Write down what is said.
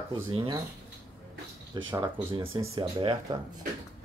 A cozinha, deixar a cozinha sem ser aberta.